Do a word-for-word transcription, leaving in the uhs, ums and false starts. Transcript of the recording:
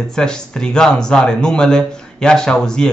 Ți-aș striga în zare numele, ea-și auzie.